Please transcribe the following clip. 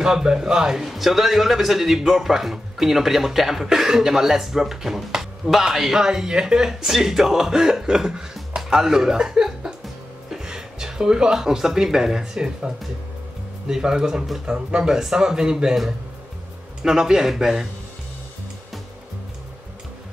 Vabbè, vai. Siamo tornati con un episodio di Draw Pokémon, quindi non perdiamo tempo, andiamo a Let's Draw Pokémon. Vai! Vai. Zitto! Allora. Ciao, qua. Oh, sta venire bene? Sì, infatti. Devi fare una cosa importante. Vabbè, stava a venire bene. No, no, viene bene.